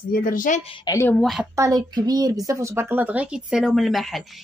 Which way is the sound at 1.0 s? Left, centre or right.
Centre.